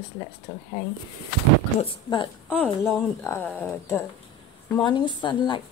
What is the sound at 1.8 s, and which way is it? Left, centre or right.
Speech, centre.